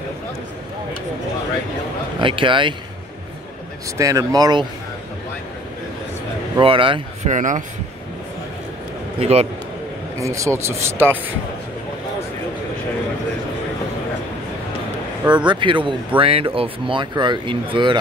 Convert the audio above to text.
Okay, standard model. Righto, fair enough. They got all sorts of stuff. They're a reputable brand of micro inverter.